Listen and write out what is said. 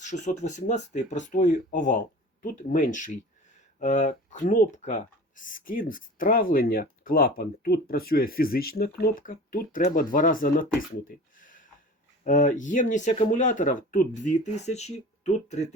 618 простой овал. Тут менший. Кнопка скид травлення, клапан. Тут працює фізична кнопка, тут треба два рази натиснути. Ємність акумуляторів тут 2000, тут.